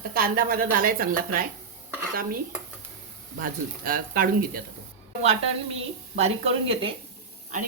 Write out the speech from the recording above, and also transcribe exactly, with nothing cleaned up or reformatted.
आता कांदा माझा झालाय चांगला फ्राय. आता मी भाजून काढून घेते. आता तो वाटण मी बारीक करून घेते आणि.